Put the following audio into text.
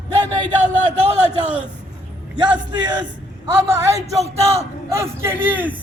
Ve meydanlarda olacağız. Yaslıyız ama en çok da öfkeliyiz.